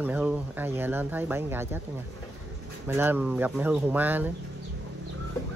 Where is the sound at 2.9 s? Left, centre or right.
Centre.